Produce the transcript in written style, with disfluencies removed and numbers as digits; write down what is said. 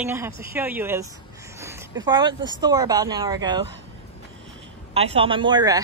Thing I have to show you is, before I went to the store about an hour ago, I saw my Moira.